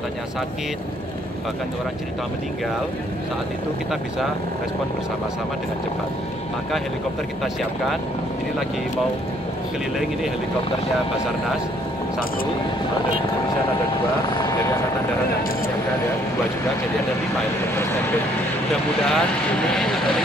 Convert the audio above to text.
Katanya sakit, bahkan orang cerita meninggal, saat itu kita bisa respon bersama-sama dengan cepat. Maka helikopter kita siapkan, ini lagi mau keliling, ini helikopternya Basarnas, satu, lalu dari kepolisian ada dua, dari Angkatan Darat nanti siapkan ya, dua juga, jadi ada 5 helikopter standby. Mudah-mudahan ini adalah